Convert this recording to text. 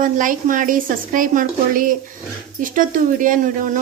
ಒಂದು ಲೈಕ್ ಮಾಡಿ, ಸಬ್ಸ್ಕ್ರೈಬ್ ಮಾಡ್ಕೊಳ್ಳಿ. ಇಷ್ಟೊತ್ತು ವಿಡಿಯೋ.